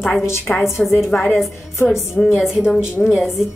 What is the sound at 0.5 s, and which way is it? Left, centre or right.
Speech, left.